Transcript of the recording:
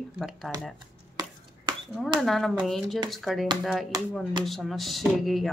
ಬರ್ತಾ ಇದೆ. ಸೊ ನೋಡೋಣ ನಮ್ಮ ಏಂಜಲ್ಸ್ ಕಡೆಯಿಂದ ಈ ಒಂದು ಸಮಸ್ಯೆಗೆ.